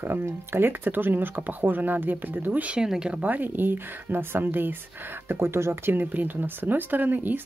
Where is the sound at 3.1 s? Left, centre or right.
Right.